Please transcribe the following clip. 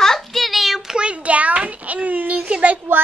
Hooked and you point down and you can like watch.